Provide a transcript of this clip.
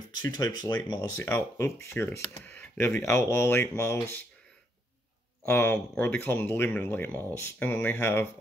Two types of late models. Oops, here it is. They have the Outlaw late models, or they call them the limited late models, and then they have